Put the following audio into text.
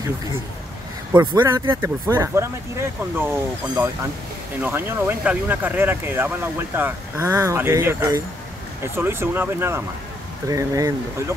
Por fuera la tiraste, por fuera. Por fuera me tiré cuando en los años 90 había una carrera que daba la vuelta a la isleta. Eso lo hice una vez nada más. Tremendo. Estoy loco.